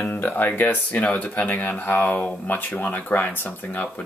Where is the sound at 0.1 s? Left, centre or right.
Left.